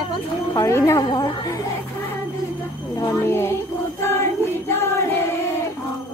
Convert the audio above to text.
হৰি নামৰ ধ্বনিৰে।